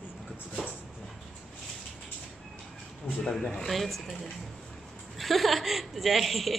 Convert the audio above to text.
那个纸袋子，用纸袋比较好。用纸袋比较好。哈哈，直接。